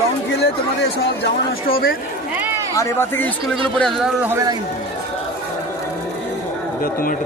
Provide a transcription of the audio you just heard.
রং খেলে তোমাদের সব জামা নষ্ট হবে, আর এবার থেকে স্কুলে এগুলো পরে আসলে হবে না কিন্তু। তোমার।